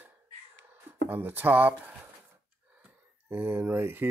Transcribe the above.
On the top and right here.